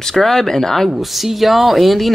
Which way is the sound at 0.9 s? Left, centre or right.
Centre.